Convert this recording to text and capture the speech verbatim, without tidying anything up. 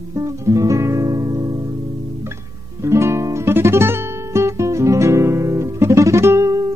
(no speech)